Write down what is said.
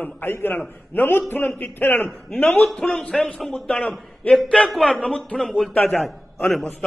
આઈગરાણમ, નમુત્થુણમ તિથેરાણમ, નમુત્થુણમ સ્વયં સંબુદ્ધાણમ. એક એક વાર નમુત્થુણમ બોલતા જાય અને મસ્તક.